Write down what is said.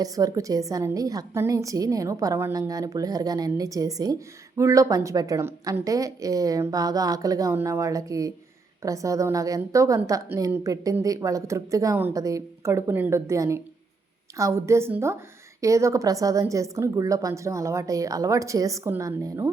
Years వరకు చేశానండి. అక్కడి నుంచి నేను పరమాన్నం కానీ పులిహోర కానీ అన్నీ చేసి గుళ్ళో పంచిపెట్టడం. అంటే బాగా ఆకలిగా ఉన్న వాళ్ళకి ప్రసాదం లాగా ఎంతో కొంత నేను పెట్టింది వాళ్ళకి తృప్తిగా ఉంటుంది, కడుపు నిండుద్ది అని ఆ ఉద్దేశంతో ఏదో ఒక ప్రసాదం చేసుకుని గుళ్ళో పంచడం అలవాటు చేసుకున్నాను నేను.